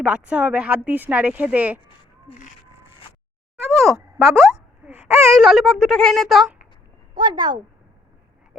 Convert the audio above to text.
বাচ্চা হবে, হাত দিস না, রেখে দে। বাবু বাবু, এই ললিপপ দুটো খেয়ে নে তো। ও দাও।